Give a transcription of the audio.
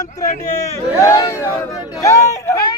Reddy. Jai.